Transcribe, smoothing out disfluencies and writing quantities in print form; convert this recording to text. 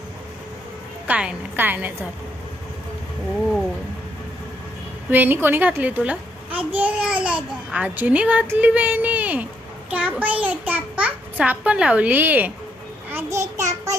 काय नाही, काय नाही झालं. ओ, वेणी कोणी घातली तुला? आजीने घातली वेणी. चाप पण लावली.